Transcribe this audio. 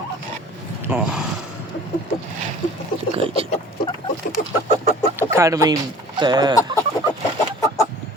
O. Czekajcie. Karmię im te.